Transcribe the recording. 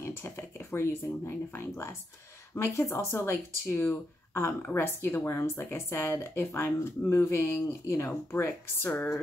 Scientific if we're using a magnifying glass. My kids also like to rescue the worms. Like I said, if I'm moving, you know, bricks or